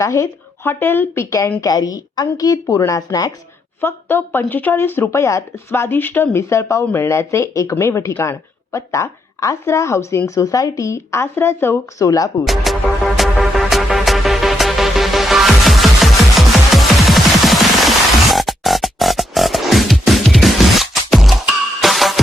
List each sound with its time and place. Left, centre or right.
0.0 s speech: left
0.6 s speech: left
1.6 s speech: left
3.8 s speech: left
5.1 s speech: left
5.9 s speech: left
6.3 s speech: left
6.9 s a woman's voice: left
12.0 s speech: left
12.7 s music: centre